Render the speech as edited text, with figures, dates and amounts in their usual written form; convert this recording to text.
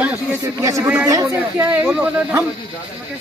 PSC को क्या है, बोलो। हम।